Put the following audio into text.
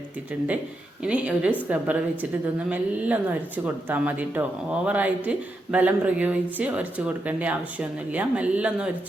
എടുത്തിട്ടുണ്ട്. ഇനി ഒരു സ്ക്രബ്ബർ വെച്ചിട്ട് ഇതൊന്ന് മെല്ലെ ഒന്ന് ഉരച്ച് കൊടുത്താൽ മതി കേട്ടോ. ഓവറായിട്ട് ബലം പ്രയോഗിച്ച് ഉരച്ച് കൊടുക്കേണ്ട ആവശ്യമൊന്നുമില്ല. മെല്ലെ ഒന്ന് ഉരച്ച്.